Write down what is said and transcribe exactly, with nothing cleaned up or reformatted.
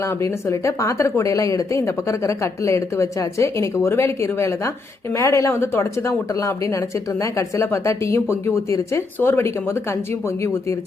அப்படின்னு சொல்லிட்டு பாத்திர கூடையெல்லாம் எடுத்து இந்த பக்கம் இருக்கிற கட்டில் எடுத்து வச்சாச்சு. இன்னைக்கு ஒரு வேளைக்கு இரு வேளை தான். மேடையெல்லாம் வந்து தொடச்சி தான் விட்டுறலாம் அப்படின்னு நினைச்சிட்டு இருந்தேன். கடைசியில பார்த்தா டீயும் பொங்கி ஊத்திருச்சு. சோறு வடிக்கும் போது கஞ்சியும் பொங்கி ஊத்திருச்சு.